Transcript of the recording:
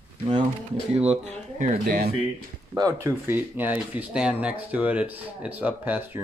Well, if you look here, Dan, 2 feet. About 2 feet. Yeah, if you stand next to it, it's up past your